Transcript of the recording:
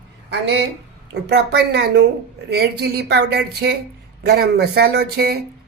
અને પ્રપન્નાનું red chilli powder છે, ગરમ મસાલો છે.